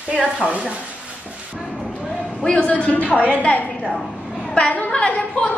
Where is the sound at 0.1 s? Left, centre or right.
Right.